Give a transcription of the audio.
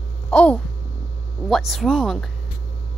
Oh, what's wrong?